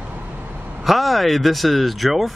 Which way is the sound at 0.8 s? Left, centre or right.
Centre.